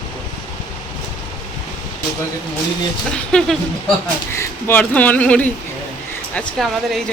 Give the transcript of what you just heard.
দু প্যাকেট মুড়ি নিয়েছি। বর্ধমান মুড়ি। আজকে আমাদের এই।